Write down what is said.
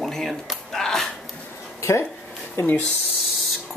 One hand. Okay, and you squeeze.